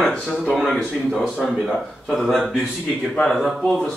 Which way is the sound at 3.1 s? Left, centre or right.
Centre.